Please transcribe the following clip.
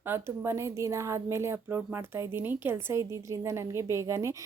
ತುಂಬಾ ದಿನ ಆದಮೇಲೆ ಅಪ್ಲೋಡ್ ಮಾಡ್ತಾಯಿದ್ದೀನಿ. ಕೆಲಸ ಇದ್ದಿದ್ದರಿಂದ ನನಗೆ ಬೇಗನೆ.